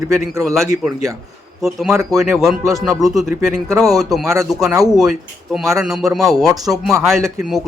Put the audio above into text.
Repairing કરવા લાગી પણ ગયા. તો તમારે કોઈને વન પ્લસના બ્લૂટૂથ રિપેરિંગ કરવા હોય તો મારા દુકાન આવવું હોય તો મારા નંબરમાં વોટ્સઅપમાં હાય લખીને મોકલી.